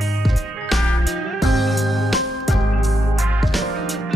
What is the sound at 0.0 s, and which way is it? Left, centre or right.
Music, centre.